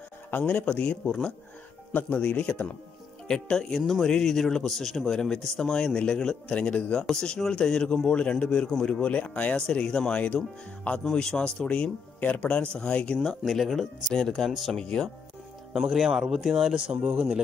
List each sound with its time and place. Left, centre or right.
0.3 s speech: left
2.0 s speech: left
3.3 s speech: centre
7.0 s speech: centre
11.1 s speech: centre
13.4 s speech: centre
15.7 s speech: centre